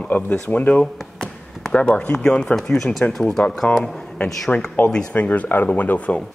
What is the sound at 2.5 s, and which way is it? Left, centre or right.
Speech, centre.